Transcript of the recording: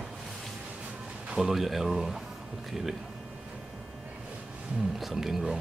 Follow your arrow. Okay, wait. Something wrong.